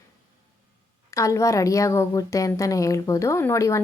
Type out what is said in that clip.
ಹಲ್ವ ರೆಡಿಯಾಗಿ ಹೋಗುತ್ತೆ ಅಂತಲೇ ಹೇಳ್ಬೋದು. ನೋಡಿ, ಒಂದು.